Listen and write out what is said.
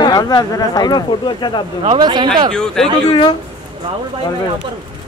राहुल भाई जरा साइड में फोटो अच्छा था। राहुल भाई centre. Thank you, thank you. Rahul भाई मैं यहाँ पर।